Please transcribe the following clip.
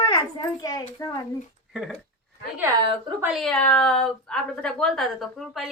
છે કે કૃપાલી, આપણે બધા બોલતા હતા તો કૃપાલી.